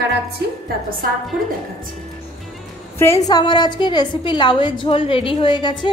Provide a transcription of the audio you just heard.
রাখছি, তারপর সার্ভ করে দেখাচ্ছি। ফ্রেন্ডস, আমার আজকের রেসিপি লাউয়ের ঝোল রেডি হয়ে গেছে।